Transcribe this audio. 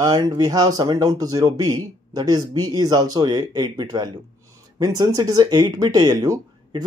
And we have 7 down to 0 B, that is B is also a 8-bit value. Means since it is a 8-bit ALU, it